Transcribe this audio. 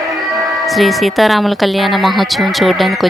శ్రీ సీతారాముల కళ్యాణ మహోత్సవం చూడడానికి.